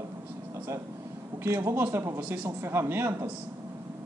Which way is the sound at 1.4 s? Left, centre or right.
Right.